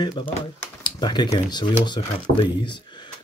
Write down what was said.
Bye-bye. Back again. So we also have these.